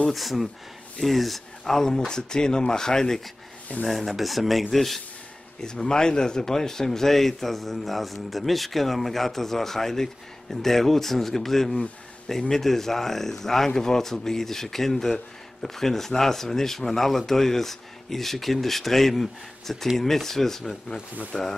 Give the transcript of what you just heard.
רצון איז אלעמאל צו טון, האבן א חלק אין א בית המקדש, איז במילא אז דער רבונו של עולם זעהט אז אין די משכן האט מען געהאט אזא חלק, און דער רצון איז געבליבן, די מידה איז איינגעווארצלט ביי אידישע קינדער, בבחינת נעשה ונשמע, אין אלע דורות אידישע קינדער שטרעבן צו טון מצוות מיט א.